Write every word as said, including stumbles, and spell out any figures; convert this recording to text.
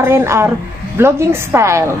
R N R Vlogging Style.